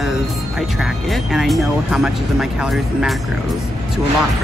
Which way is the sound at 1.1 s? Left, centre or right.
Centre.